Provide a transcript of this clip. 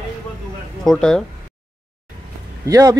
4 tyre. ये अभी।